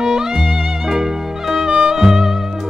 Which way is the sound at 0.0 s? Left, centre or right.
Centre.